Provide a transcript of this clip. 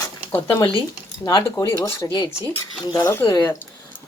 கொத்தமல்லி நாட்டுக்கோழி roast ready ஆயிடுச்சு. இந்த அளவுக்கு.